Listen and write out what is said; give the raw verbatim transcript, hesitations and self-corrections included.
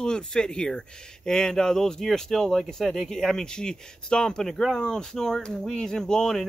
Fit here. And uh, those deer still, like I said, they can, I mean, she stomping the ground, snorting, wheezing, blowing, and